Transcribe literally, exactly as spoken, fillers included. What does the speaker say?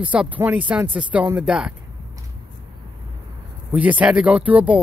Sub twenty cents is still in the deck. We just had to go through a bull.